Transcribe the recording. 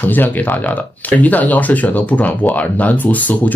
呈现给大家的。一旦央视选择不转播啊，男足似乎就。